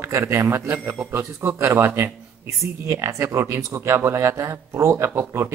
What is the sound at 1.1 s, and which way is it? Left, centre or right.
Speech, right.